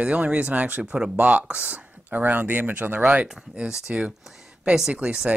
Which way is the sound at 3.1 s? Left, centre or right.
Right.